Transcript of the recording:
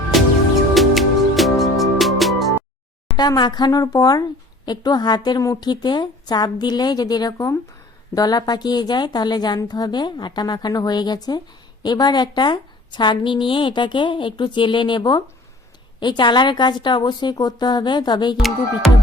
আটা মাখানোর পর একটু হাতের মুঠিতে চাপ দিলে যদি এরকম দলা পাকিয়ে যায় তাহলে জানতে হবে আটা মাখানো হয়ে গেছে। এবার একটা ছাঁকনি নিয়ে এটাকে একটু চেলে নেব। এই চালার কাজটা অবশ্যই করতে হবে, তবেই কিন্তু পিঠে।